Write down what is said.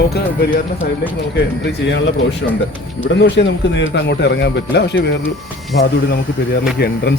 നമുക്ക് പെരിയാറിന്റെ സൈഡിലേക്ക് നമുക്ക് എൻട്രി ചെയ്യാനുള്ള പ്രൊവിഷൻ ഉണ്ട്. ഇവിടെ നിന്ന് പക്ഷേ നമുക്ക് നേരിട്ട് അങ്ങോട്ട് ഇറങ്ങാൻ പറ്റില്ല. പക്ഷേ വേറൊരു ഭാഗത്തൂടി നമുക്ക് പെരിയാറിലേക്ക് എൻട്രൻസ്.